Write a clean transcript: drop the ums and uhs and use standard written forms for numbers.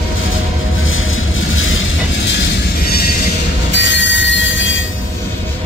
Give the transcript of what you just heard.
(no speech)